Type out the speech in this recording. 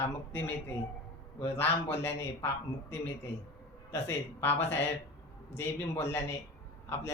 मुक्ती मिळते व राम बोलल्याने पाप मुक्ती मिळते. तसेच बाबासाहेब जय भीम बोलल्याने आपल्या.